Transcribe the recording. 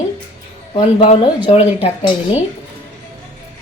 ಒಂದು ಬೌಲು ಜೋಳದ ಹಿಟ್ಟು ಹಾಕ್ತಾಯಿದ್ದೀನಿ.